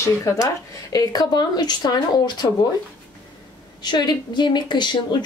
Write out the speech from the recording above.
Kadar. Kabağım 3 tane orta boy. Şöyle yemek kaşığının ucu.